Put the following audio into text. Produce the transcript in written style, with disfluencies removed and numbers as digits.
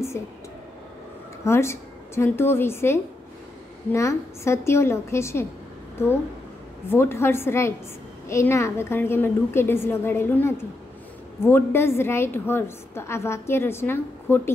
Insect. હર્ષ જંતુઓ વિશેના સત્યો લખે છે. તો vote Harsh rights એ ના આવે, કારણ કે એમાં ડુ કે ડઝ લગાડેલું નથી. What does write Harsh? તો આ વાક્ય રચના ખોટી.